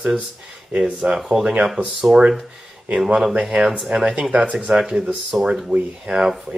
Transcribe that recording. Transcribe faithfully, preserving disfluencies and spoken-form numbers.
Is uh, holding up a sword in one of the hands, and I think that's exactly the sword we have.